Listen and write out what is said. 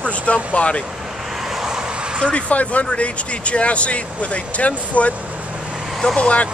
Dump body. 3500 HD chassis with a 10-foot double.